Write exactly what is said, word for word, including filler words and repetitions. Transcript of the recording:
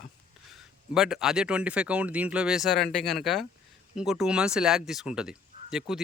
But అదే twenty five count దీంట్లో వేశారంటే కనుక ఇంకో two months lag తీసుకుంటుంది, ఎక్కువ.